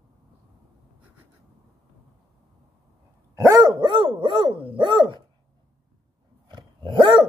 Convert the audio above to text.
(no speech)